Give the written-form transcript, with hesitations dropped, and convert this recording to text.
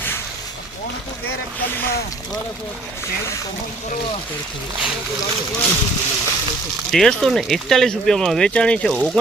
1341 રૂપિયામાં વેચાણી છે.